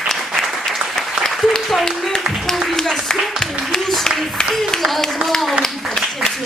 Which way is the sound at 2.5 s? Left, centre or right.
Centre.